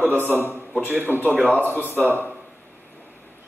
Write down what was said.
Da sam početkom tog raspusta.